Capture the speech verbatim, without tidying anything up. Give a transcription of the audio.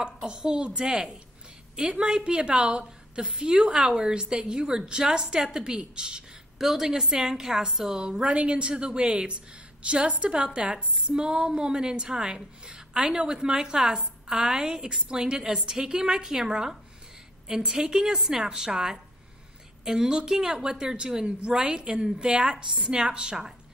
A whole day. It might be about the few hours that you were just at the beach, building a sandcastle, running into the waves, just about that small moment in time. I know with my class, I explained it as taking my camera and taking a snapshot and looking at what they're doing right in that snapshot.